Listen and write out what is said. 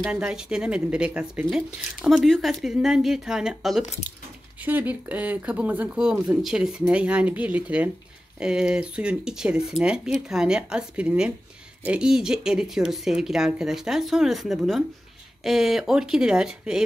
Ben daha hiç denemedim bebek aspirini. Ama büyük aspirinden bir tane alıp şöyle bir kabımızın, kovamızın içerisine, yani 1 litre suyun içerisine bir tane aspirini iyice eritiyoruz sevgili arkadaşlar. Sonrasında bunu orkideler ve